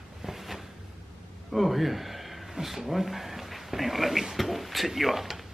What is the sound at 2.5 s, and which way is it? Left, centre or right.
Speech, centre.